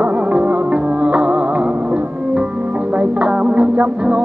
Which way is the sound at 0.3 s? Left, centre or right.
Right.